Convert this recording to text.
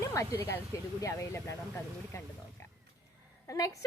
മറ്റൊരു colour shade കൂടി available ആണ്. നമുക്ക് അതും കൂടി കണ്ടു നോക്കാം. നെക്സ്റ്റ്.